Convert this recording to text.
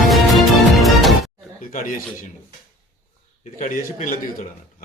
ఇది కట్ చేసేసిండు. ఇది కట్ చేసి ఇప్పుడు ఇలా దిగుతాడు అన్నట్టు.